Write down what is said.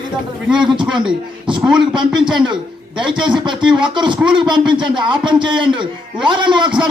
వినియోగించుకోండి, స్కూల్కి పంపించండి. దయచేసి ప్రతి ఒక్కరు స్కూల్కి పంపించండి. ఆ పని చేయండి. వారాన్ని ఒకసారి.